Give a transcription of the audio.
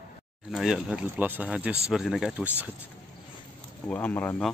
هنايا لهاد البلاصة هادي السبردينه كاع توسخت وعمرها ما.